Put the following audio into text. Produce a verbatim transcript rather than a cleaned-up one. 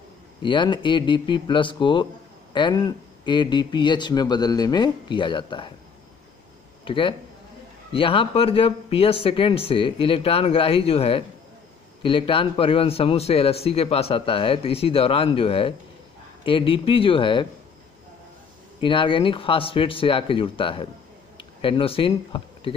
N A D P plus को N A D P H में बदलने में किया जाता है। ठीक है, यहाँ पर जब P S second से इलेक्ट्रॉन ग्राही जो है इलेक्ट्रॉन परिवहन समूह से L S C के पास आता है, तो इसी दौरान जो है A D P जो है इनऑर्गेनिक फास्फेट से आके जुड़ता है, एडेनोसिन, ठीक।